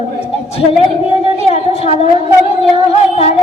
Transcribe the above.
ছেলের বিয়ে যদি এত সাধারণভাবে দেওয়া হয় তাহলে।